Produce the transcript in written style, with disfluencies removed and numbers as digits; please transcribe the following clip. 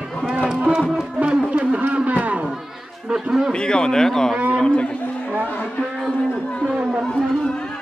Can you go in there? Oh, you don't take it.